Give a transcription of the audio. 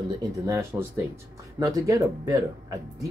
On the international stage. Now, to get a